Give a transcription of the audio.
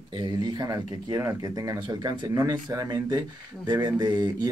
Elijan al que quieran, al que tengan a su alcance. No necesariamente deben de ir.